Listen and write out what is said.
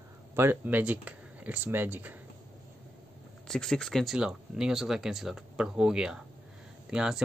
पर magic, it's magic. 6 6 cancel out नहीं हो सकता, कैंसिल आउट पर हो गया। तो यहाँ से।